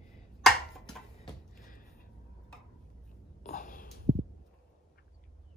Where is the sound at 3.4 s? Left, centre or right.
Left.